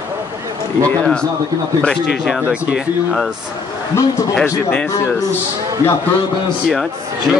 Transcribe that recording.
E prestigiando aqui as residências que antes tinham.